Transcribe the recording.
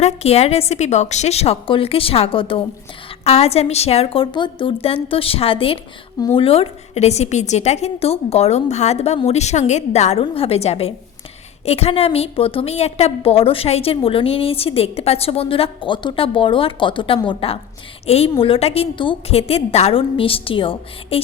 Care recipe বক্সে সকলকে স্বাগত। আজ আমি শেয়ার করব দুর্দান্ত স্বাদের মূলোর রেসিপি, যেটা কিন্তু গরম ভাত বা মুড়ির সঙ্গে দারুণভাবে যাবে। এখানে আমি প্রথমেই একটা বড় সাইজের মূলো নিয়ে নিয়েছি। দেখতে পাচ্ছ বন্ধুরা কতটা বড় আর কতটা মোটা। এই মূলোটা কিন্তু খেতে দারুণ মিষ্টিও। এই